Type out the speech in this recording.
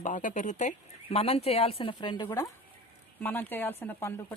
బాగా పెరుగుతాయి. మనం చేయాల్సిన ఫ్రెండ్ కూడా, మనం చేయాల్సిన పనులు కూడా.